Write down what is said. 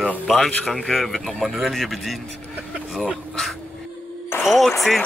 Bahnschranke wird noch manuell hier bedient. So. V10.